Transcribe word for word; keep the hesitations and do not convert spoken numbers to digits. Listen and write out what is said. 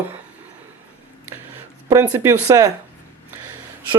В принципі, все. Що